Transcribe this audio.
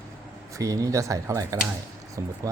ฟรีนี่จะใส่เท่าไหร่ก็ได้ สมมุติว่า